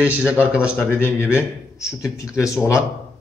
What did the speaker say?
Değişecek arkadaşlar, dediğim gibi şu tip filtresi olan.